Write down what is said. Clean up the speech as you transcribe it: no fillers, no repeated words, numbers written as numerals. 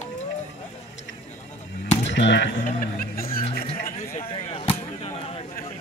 Start.